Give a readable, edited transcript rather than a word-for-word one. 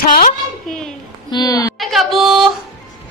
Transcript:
Kabu.